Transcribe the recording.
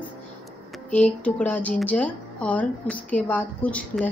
एक टुकड़ा जिंजर और उसके बाद कुछ।